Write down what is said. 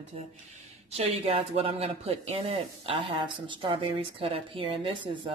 To show you guys what I'm going to put in it. I have some strawberries cut up here, and this is